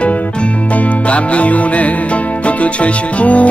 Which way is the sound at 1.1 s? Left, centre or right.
Left.